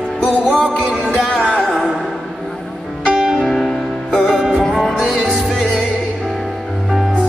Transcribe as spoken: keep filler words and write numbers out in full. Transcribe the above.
Walking down upon this face.